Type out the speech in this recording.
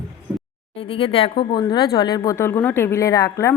এইদিকে দেখো বন্ধুরা, জলের বোতলগুলো টেবিলে রাখলাম।